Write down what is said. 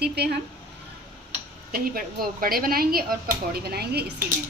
इसी पे हम दही वो बड़े बनाएंगे और पकौड़ी बनाएंगे इसी में।